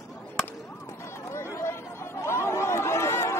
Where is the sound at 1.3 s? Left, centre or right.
Left.